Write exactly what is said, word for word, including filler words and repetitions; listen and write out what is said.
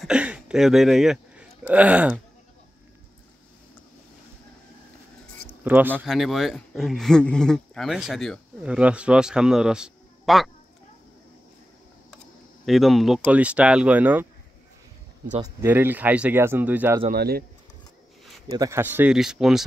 केही हुँदैन क्या। रस ल खाने भए हाम्रै साथी हो। रस रस खाऊँ न रस। एकदम लोकल स्टाइलको होइन, जस धेरैले खाइसकेका छन् दुई चारजनाले। यता खासै रिस्पोन्स।